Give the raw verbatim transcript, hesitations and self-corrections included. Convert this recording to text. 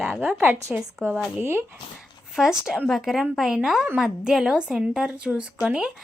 లాగా కట్ చేసుకోవాలి. First buckram పైన మధ్యలో సెంటర్ చూసుకొని.